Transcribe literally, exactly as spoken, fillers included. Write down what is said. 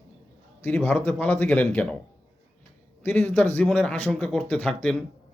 তিনি ভারতে পালাতে গেলেন কেন? তিনি যদি তার জীবনের আশঙ্কা করতে থাকতেন।